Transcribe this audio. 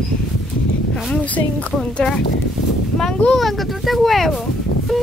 Vamos a encontrar. Mangú, encontraste huevo.